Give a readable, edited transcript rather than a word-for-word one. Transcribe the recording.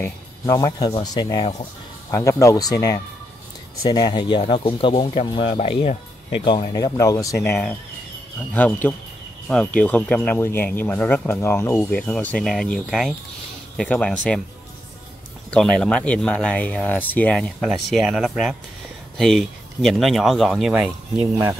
Nó mắc hơn con Sena khoảng gấp đôi của Sena. Sena thì giờ nó cũng có 470 rồi, thì con này nó gấp đôi con Sena hơn một chút, nó 1.050.000, nhưng mà nó rất là ngon, nó ưu việt hơn con Sena nhiều cái. Thì các bạn xem, con này là made in Malaysia nha, Malaysia nó lắp ráp. Thì nhìn nó nhỏ gọn như vậy nhưng mà.